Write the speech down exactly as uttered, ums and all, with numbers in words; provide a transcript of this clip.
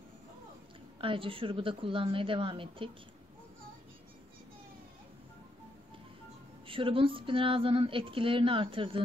Ayrıca şurubu da kullanmaya devam ettik. Şurubun Spinraza'nın etkilerini artırdığını